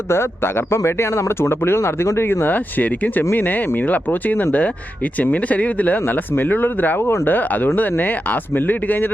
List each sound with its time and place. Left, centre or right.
0.1 s speech: left